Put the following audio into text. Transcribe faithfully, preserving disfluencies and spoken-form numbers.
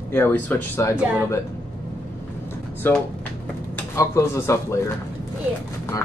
Yeah, we switched sides a little Yeah. bit. So, I'll close this up later. Yeah.